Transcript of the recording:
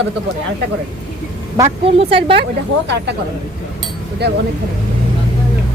তো পরে আরেকটা করেন। ভাগ করবো চার ভাগ। ওইটা হোক, আরেকটা করেন, ওইটা অনেকখানি।